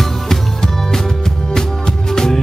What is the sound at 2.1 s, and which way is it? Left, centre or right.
Music, centre.